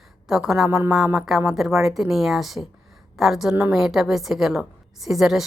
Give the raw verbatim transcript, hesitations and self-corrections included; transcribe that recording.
তখন আমার মা আমাকে আমাদের বাড়িতে নিয়ে আসে। তার জন্য মেয়েটা বেঁচে গেল। সিজারের।